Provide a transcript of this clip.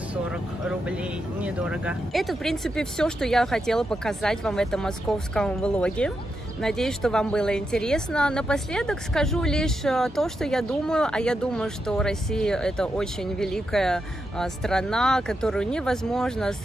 40 рублей, недорого. Это, в принципе, все, что я хотела показать вам в этом московском влоге. Надеюсь, что вам было интересно. Напоследок скажу лишь то, что я думаю. А я думаю, что Россия — это очень великая страна, которую невозможно